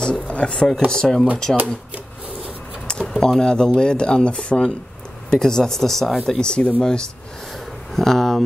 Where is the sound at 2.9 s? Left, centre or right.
Centre.